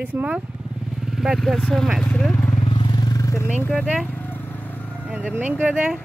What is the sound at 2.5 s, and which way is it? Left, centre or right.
Vehicle, left.